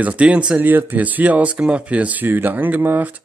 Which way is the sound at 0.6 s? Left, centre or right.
Right.